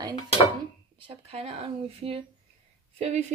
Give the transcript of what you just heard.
Einfetten. Ich habe keine Ahnung, für wie viel.